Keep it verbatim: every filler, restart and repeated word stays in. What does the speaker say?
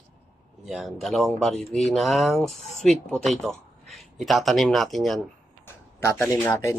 Yan, dalawang variety ng sweet potato. Itatanim natin yan. Tatanim natin.